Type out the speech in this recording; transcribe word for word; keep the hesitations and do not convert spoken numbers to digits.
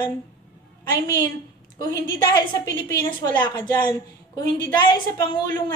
I mean, kung hindi dahil sa Pilipinas, wala ka dyan. Kung hindi dahil sa Pangulo.